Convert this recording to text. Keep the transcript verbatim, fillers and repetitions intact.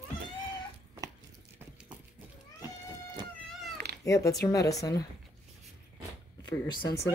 Yep, that's your medicine for your sensitive.